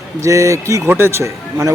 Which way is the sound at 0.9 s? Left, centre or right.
Right.